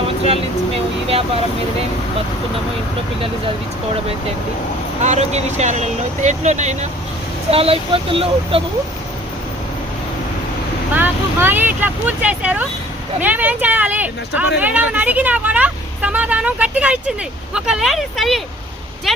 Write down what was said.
సంవత్సరాల నుంచి మేము ఈ వ్యాపారం మీదనే బతుకుతున్నాము. ఇంట్లో పిల్లలు చదివించుకోవడం అయితే అండి, ఆరోగ్య విషయాలలో దేంట్లోనైనా చాలా ఇబ్బందుల్లో ఉంటాము. మాకు మరీ ఇట్లా కూల్చేశారు, మేమేం చేయాలి? ఆ మేడం అడిగినా కూడా సమాధానం గట్టిగా ఇచ్చింది. ఒక లేడీస్ అయ్యి.